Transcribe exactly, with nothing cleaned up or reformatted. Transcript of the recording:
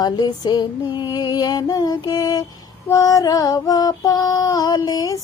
ಪಾಲಿಸೆ ನೀ ಎನಗೆ ವರವ ಪಾಲಿಸೆ.